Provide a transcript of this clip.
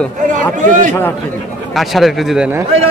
8 KG, 8.5 KG. 8 8.5 KG দেয় না?